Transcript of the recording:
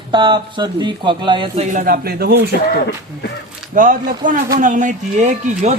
ताप, सर्दी, खोकला याचा इलाज आपल्या इथं होऊ शकतो. गावातल्या कोणा कोणाला माहिती आहे की ह्यो?